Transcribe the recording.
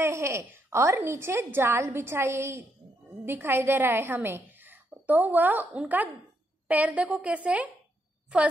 हैं और नीचे जाल बिछाई दिखाई दे रहा है हमें। तो वह उनका पैर देखो कैसे।